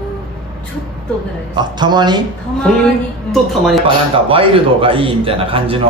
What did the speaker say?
ちょっとぐらいです。あ、たまに。たまに。ほんとたまに。やっぱなんかワイルドがいいみたいな感じの。